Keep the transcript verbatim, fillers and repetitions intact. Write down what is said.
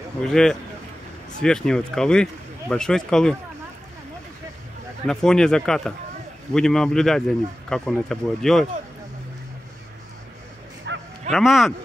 Уже с верхней вот скалы, большой скалы, на фоне заката. Будем наблюдать за ним, как он это будет делать. Роман!